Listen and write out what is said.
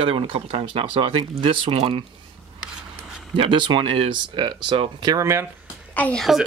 Other one a couple times now. So I think this one, yeah, this one is, so cameraman, I hope.